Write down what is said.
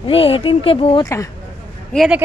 Rate इनके बहुत हैं। ये देखें।